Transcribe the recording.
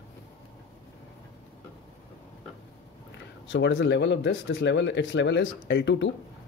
So what is the level of this? This level, its level is L2 to